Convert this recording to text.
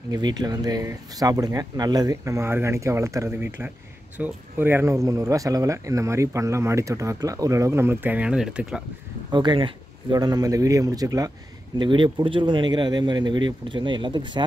நீங்கள் வீட்டில் வந்து சாப்பிடுங்க, நல்லது. நம்ம ஆர்கானிக்காக வளர்த்துறது வீட்டில். ஸோ ஒரு 200-300 ரூபா செலவில் இந்த மாதிரி பண்ணலாம். மாடித்தோட்டம் வைக்கலாம், ஓரளவுக்கு நம்மளுக்கு தேவையானது எடுத்துக்கலாம். ஓகேங்க, இதோட நம்ம இந்த வீடியோ முடிச்சுக்கலாம். இந்த வீடியோ பிடிச்சிருக்குன்னு நினைக்கிறேன். அதே மாதிரி இந்த வீடியோ பிடிச்சிருந்தா எல்லாத்துக்கும் ஷேர்.